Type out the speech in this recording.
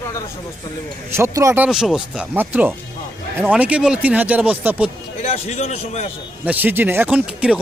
1700-1800 বস্তা মাত্র। এখন অনেকেই বলে 3000 বস্তা। এটা সিজনের সময় আসে। না, সিজনে এখন কীরকম?